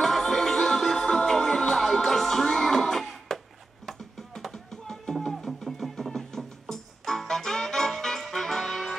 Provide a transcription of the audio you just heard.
Blessings will be flowing like a stream.